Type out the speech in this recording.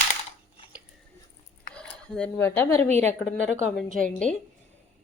అదనమాట. మరి మీరు ఎక్కడున్నారో కామెంట్ చేయండి.